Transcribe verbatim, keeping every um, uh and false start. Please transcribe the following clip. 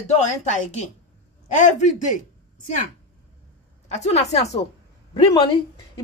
Door enter again. Every day. See am. I think una see am so. Bring money.